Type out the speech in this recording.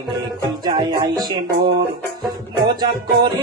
কি যায় আইসে মোর, মজা করি।